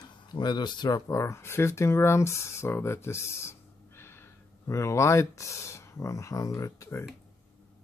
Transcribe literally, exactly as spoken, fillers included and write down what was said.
Leather strap are fifteen grams, so that is real light, one hundred eight.